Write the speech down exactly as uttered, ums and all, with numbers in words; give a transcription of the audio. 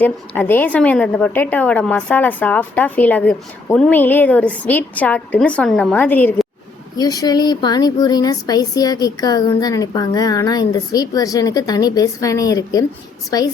அதே சமயம் அந்த பொட்டேட்டோவோட மசாலா சாஃப்டாக ஃபீல் ஆகுது. உண்மையிலேயே இது ஒரு ஸ்வீட் சாட்டுன்னு சொன்ன மாதிரி இருக்குது. யூஸ்வலி பானிபூரினா ஸ்பைசியாக கிக் ஆகும்னு தான் நினைப்பாங்க. ஆனால் இந்த ஸ்வீட் வெர்ஷனுக்கு தனி பெஸ்ட் ஃபேனே இருக்குது. ஸ்பைசி.